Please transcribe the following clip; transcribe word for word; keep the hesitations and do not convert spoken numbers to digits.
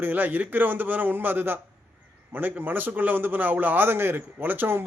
புரியுதுங்களா? இருக்கிற வந்து பார்த்தீங்கன்னா உண்மை அதுதான். மனக்கு மனசுக்குள்ள வந்து பார்த்தீங்கன்னா அவ்வளோ ஆதங்கம் இருக்கு. உழைச்சவன்.